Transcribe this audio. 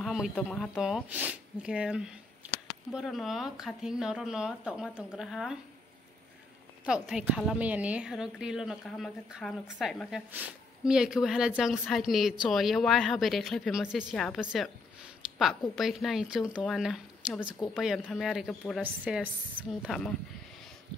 Ha mui tongma ha tong. Hing khe boro no khathing no ro no taohma tonggra ha. Taoh thai khala mai ya ni, ro grill no kaham khe kha no kchaihma khe. Miya khe hala jang side ni cho ye waiha bai rekhlai phaimo se sia abo se pah kuhpai khna hing chung tong ana. Abo se kuhpai ya thanng mi are khe pura ses ong thama.